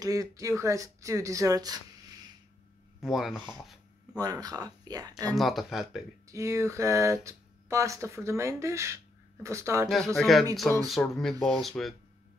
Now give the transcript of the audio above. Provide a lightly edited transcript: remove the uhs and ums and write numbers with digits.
You had two desserts. 1.5. 1.5, yeah. I'm not a fat baby. You had pasta for the main dish, and for starters, yeah, I had some sort of meatballs with